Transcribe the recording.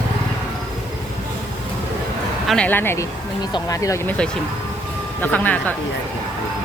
เอาไหนร้านไหนดี มันมีสองร้านที่เรายังไม่เคยชิม แล้วข้างหน้าก็